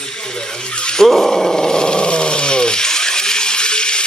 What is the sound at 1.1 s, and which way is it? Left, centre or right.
Roar, centre.